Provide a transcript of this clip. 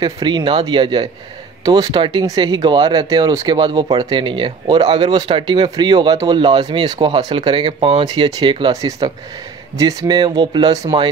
पे फ्री ना दिया जाए तो वो स्टार्टिंग से ही गंवार रहते हैं और उसके बाद वो पढ़ते नहीं हैं। और अगर वो स्टार्टिंग में फ्री होगा तो वो लाजमी इसको हासिल करेंगे 5 या 6 क्लासेस तक, जिसमें वो प्लस।